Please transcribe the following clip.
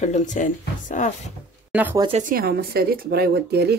نحلهم ثاني صافي. أنا خواتاتي ها هما ساليت البريوات ديالي.